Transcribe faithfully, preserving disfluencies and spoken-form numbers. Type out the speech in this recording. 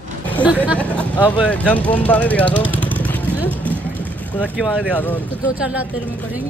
अब जंप वम्प मार के दिखा दो, कुदक्की मार के दिखा दो। तो दो चार लाख तेरे में पड़ेंगे।